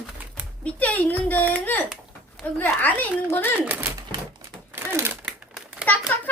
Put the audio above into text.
밑에 있는 데는 여기 안에 있는 거는 딱딱한.